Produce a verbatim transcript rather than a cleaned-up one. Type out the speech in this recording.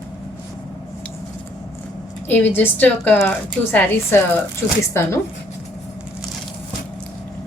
ఇవి జస్ట్ ఒక టూ శారీస్ చూపిస్తాను.